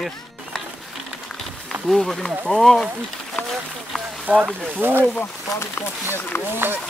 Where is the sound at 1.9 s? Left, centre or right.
Centre.